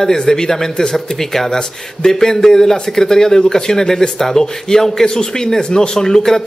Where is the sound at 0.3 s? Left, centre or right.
Centre.